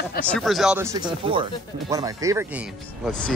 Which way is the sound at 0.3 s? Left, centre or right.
Centre.